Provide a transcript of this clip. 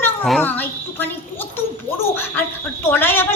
না, একটুখানি কত বড়, আর তলায় আবার।